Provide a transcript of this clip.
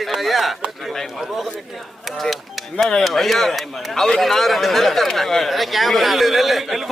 ஐயா, அவருக்கு நான் ரெண்டு நெல் தரேன். ரெண்டு நெல்.